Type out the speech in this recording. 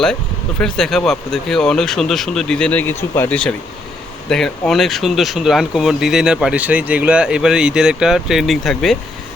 তো ফ্রেন্ডস, দেখাবো আপনাদেরকে অনেক সুন্দর সুন্দর ডিজাইনের কিছু পার্টি শাড়ি। দেখেন, অনেক সুন্দর সুন্দর আনকমন ডিজাইনার পার্টি শাড়ি, যেগুলো এবারে ঈদের একটা ট্রেন্ডিং থাকবে।